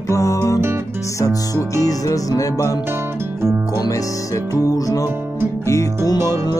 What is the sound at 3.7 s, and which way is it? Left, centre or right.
Music, left.